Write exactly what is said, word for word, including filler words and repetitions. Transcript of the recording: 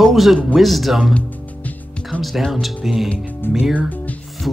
Wisdom comes down to being mere